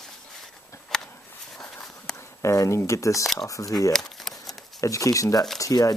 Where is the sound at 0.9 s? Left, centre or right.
Centre.